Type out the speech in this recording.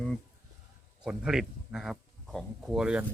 ผลผลิตนะครับของครัวเรือน